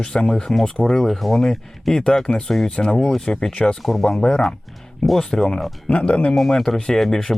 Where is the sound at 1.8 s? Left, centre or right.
Centre.